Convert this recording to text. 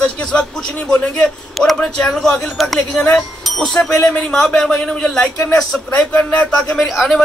के सिवा कुछ नहीं बोलेंगे और अपने चैनल को आगे तक लेके जाना है। उससे पहले मेरी माँ बहन भाइयों ने मुझे लाइक करना है, सब्सक्राइब करना है, ताकि मेरी आने वाली।